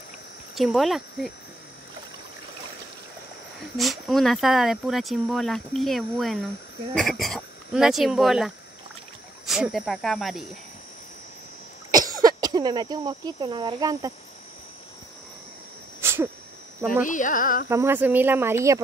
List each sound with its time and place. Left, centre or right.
0.6 s speech: centre
3.7 s speech: centre
11.9 s speech: centre
16.0 s a sound: centre
17.0 s carnatic music: left
17.6 s speech: centre